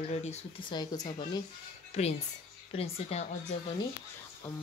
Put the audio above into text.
Already सुतिसकेको छ भने prince चाहिँ त्यहाँ अझ पनि।